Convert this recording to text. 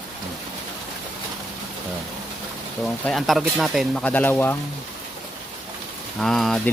So kaya ang target natin makadalawang.